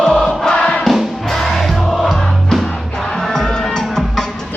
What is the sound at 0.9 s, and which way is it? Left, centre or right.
Music, centre.